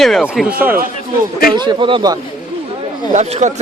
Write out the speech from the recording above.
Nie miał. Polskich husarów. To mi się podoba. Na przykład.